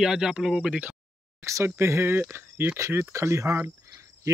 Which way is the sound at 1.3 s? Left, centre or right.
Right.